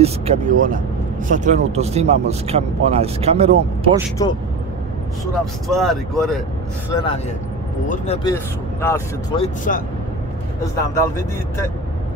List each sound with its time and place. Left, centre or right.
0.0 s speech: right
4.2 s speech: centre
5.4 s speech: centre
6.9 s speech: centre
9.4 s speech: left